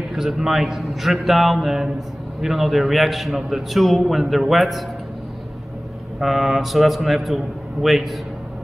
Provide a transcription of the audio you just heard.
Because it might drip down and we don't know the reaction of the two when they're wet. So that's gonna have to wait.